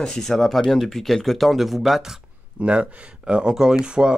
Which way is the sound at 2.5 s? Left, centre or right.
Right.